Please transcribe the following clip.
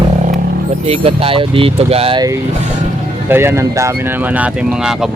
Ikot-ikot tayo dito, guys. So yan, ang dami na naman natin mga.